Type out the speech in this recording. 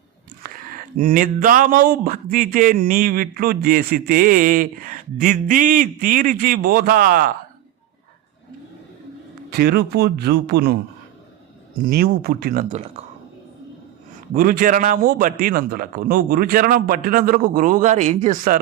నిద్దామౌ భక్తిచే నీవిట్లు చేసితే దిద్ది తీరిచి బోధ తెరుపు జూపును నీవు పుట్టినందులకు, గురుచరణము పట్టినందులకు. నువ్వు గురుచరణం పట్టినందులకు గురువుగారు ఏం చేస్తారు?